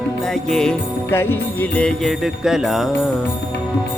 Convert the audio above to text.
கையிலே எடுக்கலாம்.